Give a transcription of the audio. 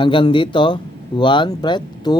Hanggang dito, 1 fret, 2.